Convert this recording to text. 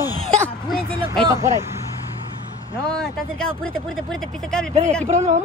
Apúrense, loco. Ahí pa' por ahí. No, está cercado, apúrate, apúrate, apúrate, pisa el cable, pisa el cable. Pero, ¿y aquí por dónde vamos?